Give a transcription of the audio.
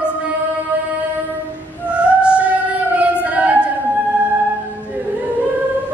Man surely means that I don't know.